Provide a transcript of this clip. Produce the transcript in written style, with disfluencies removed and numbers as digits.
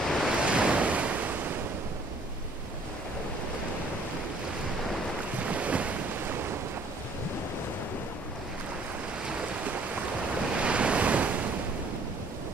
(no speech)